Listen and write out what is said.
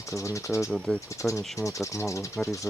Виникає у людей питання, чому так мало нарізав.